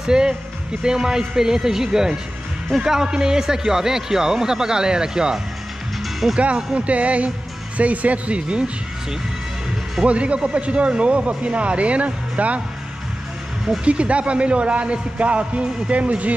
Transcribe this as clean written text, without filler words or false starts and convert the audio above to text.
Você que tem uma experiência gigante. Um carro que nem esse aqui, ó. Vem aqui, ó. Vou mostrar pra galera aqui, ó. Um carro com TR 620. Sim. O Rodrigo é um competidor novo aqui na arena, tá? O que que dá pra melhorar nesse carro aqui em termos de